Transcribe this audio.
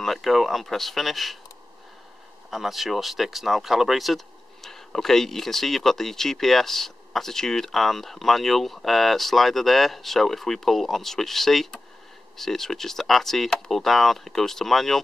Let go and press finish, and that's your sticks now calibrated. Okay, you can see you've got the GPS, attitude and manual slider there. So if we pull on switch C, see it switches to ATTI, pull down, it goes to manual.